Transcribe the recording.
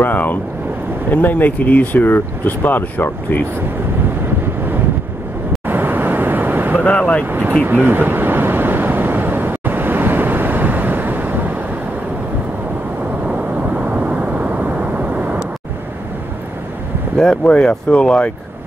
Ground and may make it easier to spot a shark tooth. But I like to keep moving. That way I feel like